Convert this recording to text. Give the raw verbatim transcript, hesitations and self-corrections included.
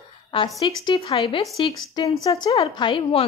আর sixty ফাইভে six tense আছে আর five one.